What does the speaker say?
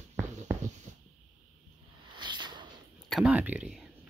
Come on, beauty.